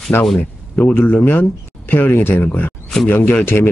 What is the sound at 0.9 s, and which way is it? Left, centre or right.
Speech, left.